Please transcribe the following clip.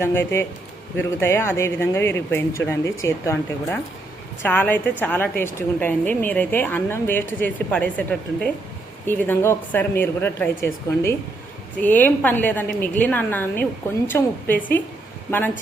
విధంగా అయితే విరుగుతాయో అదే విధంగా విరిగిపోయింది చూడండి. చేత్తో అంటే కూడా చాలా అయితే చాలా టేస్టీగా ఉంటాయండి. మీరైతే అన్నం వేస్ట్ చేసి పడేసేటట్టుంటే ఈ విధంగా ఒకసారి మీరు కూడా ట్రై చేసుకోండి. ఏం పని లేదండి, మిగిలిన అన్నాన్ని కొంచెం ఉప్పేసి మనం.